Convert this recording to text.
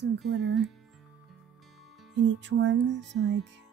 Some glitter in each one, so like